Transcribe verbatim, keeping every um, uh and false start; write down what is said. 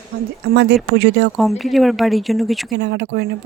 আমাদের পুজো দেওয়া কমপ্লিট, এবার বাড়ির জন্য কিছু কেনাকাটা করে নেব।